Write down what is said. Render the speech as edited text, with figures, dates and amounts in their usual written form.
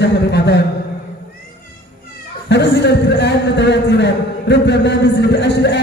Ramadan. Nuzila al-Quran mutawatiran, rubbama nuzila bi asyri.